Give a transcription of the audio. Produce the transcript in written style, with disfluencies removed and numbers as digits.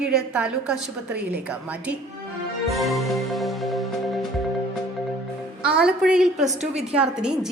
താലൂക്ക് ആശുപത്രിയിലേക്ക് മാറ്റി. ആലപ്പുഴയിൽ +2 വിദ്യാർത്ഥിനി.